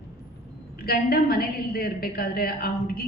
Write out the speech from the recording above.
ಗಂಡ ಮನೇಲಿ ಇಲ್ಲದೆ ಇರಬೇಕಾದ್ರೆ ಆ ಹುಡುಗಿ.